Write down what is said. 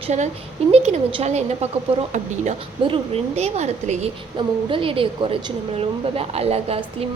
Channel. இன்றைக்கி நம்ம channel என்ன பார்க்க போகிறோம் அப்படின்னா, வெறும் 2 வாரத்திலேயே நம்ம உடல் எடையை குறைச்சி நம்மளை ரொம்பவே அழகாக ஸ்லிம்.